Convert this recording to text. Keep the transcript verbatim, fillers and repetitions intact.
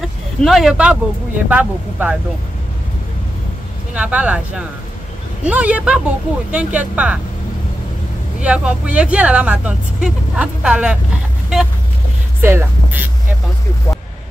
Non, il n'y a pas beaucoup, il n'y a pas beaucoup, pardon. Tu n'as pas l'argent. Hein? Non, il n'y a pas beaucoup, t'inquiète pas. Il a compris. Il vient là-bas, ma tante. À tout à l'heure. C'est là. Elle pense que quoi?